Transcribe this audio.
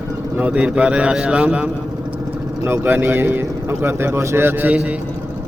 নদীর পাড়ে আসলাম নৌকা নিয়ে, নৌকাতে বসে আছি।